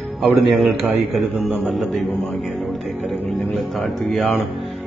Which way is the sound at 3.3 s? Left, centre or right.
Centre.